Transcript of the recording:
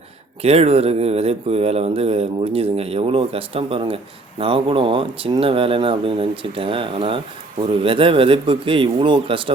கேழ்வரகு விதைப்பு வேலை வந்து முடிஞ்சுதுங்க. எவ்வளோ கஷ்டம் பாருங்கள். நான் கூட சின்ன வேலைன்னா அப்படின்னு நினச்சிட்டேன். ஆனால் ஒரு விதை விதைப்புக்கு இவ்வளோ கஷ்டம்.